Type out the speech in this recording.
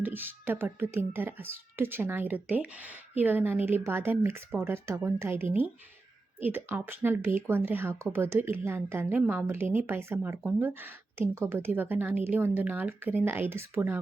ಇಷ್ಟಪಟ್ಟು ತಿಂತಾರೆ, ಅಷ್ಟು ಚೆನ್ನಾಗಿರುತ್ತೆ. ಇವಾಗ ನಾನಿಲ್ಲಿ ಬಾದಾಮ್ ಮಿಕ್ಸ್ ಪೌಡರ್ ತಗೊತಾ ಇದ್ದೀನಿ. ಇದು ಆಪ್ಷನಲ್, ಬೇಕು ಅಂದರೆ ಹಾಕೋಬೋದು, ಇಲ್ಲ ಅಂತಂದರೆ ಮಾಮೂಲಿನೇ ಪಾಯಸ ಮಾಡಿಕೊಂಡು ತಿನ್ಕೋಬೋದು. ಇವಾಗ ನಾನಿಲ್ಲಿ ಒಂದು 4ರಿಂದ 5 ಸ್ಪೂನ್.